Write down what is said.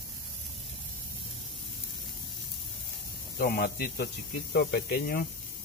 Tomatito chiquito, pequeño.